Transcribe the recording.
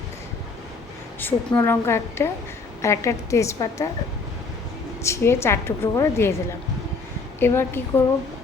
শুকনো লঙ্কা একটা আর একটা তেজপাতা ছিঁড়ে 4 টুকরো করে দিয়ে দিলাম। এবার কি করব?